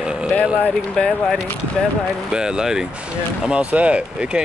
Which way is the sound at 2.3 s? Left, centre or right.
Centre.